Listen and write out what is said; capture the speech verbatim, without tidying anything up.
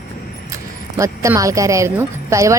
മൊത്തം ആൾക്കാരായിരുന്നു. പരിപാടി.